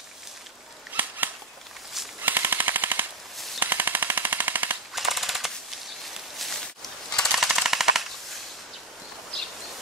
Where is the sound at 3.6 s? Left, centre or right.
Right.